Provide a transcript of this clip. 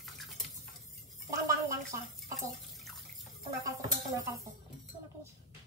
Dahan-dahan lang siya kasi tumatalsik ng tumatalsik. Yan, okay na siya.